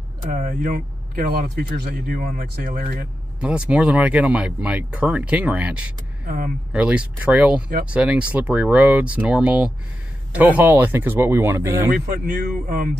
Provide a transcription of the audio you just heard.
You don't get a lot of features that you do on, like, say, a Lariat. Well, that's more than what I get on my current King Ranch. Or at least trail settings, slippery roads, normal. Tow haul, I think, is what we want to be in. And then we put new